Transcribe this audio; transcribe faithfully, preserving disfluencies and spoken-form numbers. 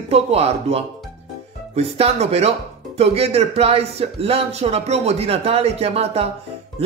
Poco ardua. Quest'anno però Together Price lancia una promo di Natale chiamata.